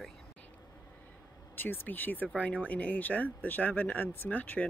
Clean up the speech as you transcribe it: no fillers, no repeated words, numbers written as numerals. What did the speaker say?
Two species of rhino in Asia, the Javan and Sumatran